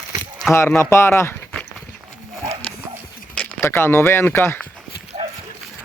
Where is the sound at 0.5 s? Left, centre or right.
Left.